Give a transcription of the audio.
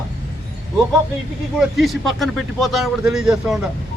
ఒక్కొక్క ఇంటికి కూడా తీసి పక్కన పెట్టిపోతానని కూడా తెలియజేస్తూ ఉండా.